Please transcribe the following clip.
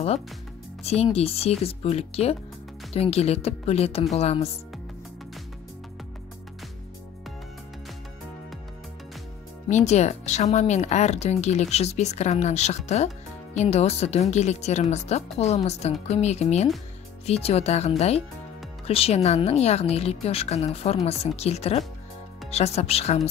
Алып, теңдей 8 бөлікке дөңгелетіп бөлетін боламыз. Менде шамамен әр дөңгелек 105 граммнан шықты. Енді осы дөңгелектерімізді қолымыздың көмегімен видеодағындай күлше нанның, яғни лепешканың формасын келтіріп жасап шығамыз.